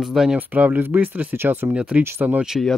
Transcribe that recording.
Заданием справлюсь быстро. Сейчас у меня 3 часа ночи и